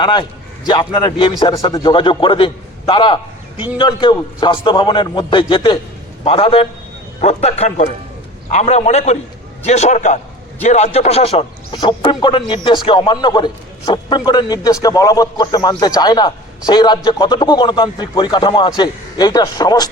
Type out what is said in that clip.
জানাই যে আপনারা ডিএমই স্যারের সাথে যোগাযোগ করে দিন। তারা তিনজনকেও স্বাস্থ্য ভবনের মধ্যে যেতে বাধা দেন, প্রত্যাখ্যান করেন। আমরা মনে করি যে সরকার, যে রাজ্য প্রশাসন সুপ্রিম কোর্টের নির্দেশকে অমান্য করে সুপ্রিম কোর্টের নির্দেশকে বলবৎ করতে মানতে চায় না, সেই রাজ্যে কতটুকু গণতান্ত্রিক পরিকাঠামো আছে এইটা সমস্ত।